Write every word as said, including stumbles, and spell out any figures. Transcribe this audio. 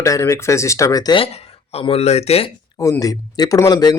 Dynamic pay system అయితే అమల్లో అయితే ఉంది. ఇప్పుడు మనం బెంగళూరు.